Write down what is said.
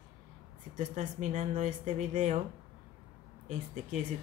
Si tú estás mirando este video, quiere decir